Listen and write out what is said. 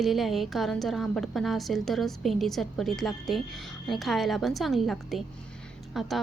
केलेले आहे, कारण जर आंबटपणा असेल तरच भेंडी चटपटीत लागते आणि खायला पण चांगली लागते. आता.